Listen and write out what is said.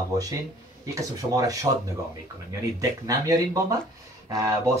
باشین، این قسم شما را شاد نگاه می‌کنم، یعنی دق نمیارین با من. باز.